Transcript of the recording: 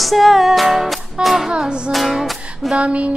Você é a razão da minha.